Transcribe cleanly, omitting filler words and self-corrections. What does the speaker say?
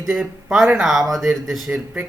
পারে না আমাদের দেশের।